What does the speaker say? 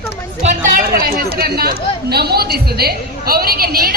ಸ್ಪರ್ಧಾಳುಗಳ ಹೆಸರನ್ನ ನಮೂದಿಸದೆ ಅವರಿಗೆ ನೀಡ.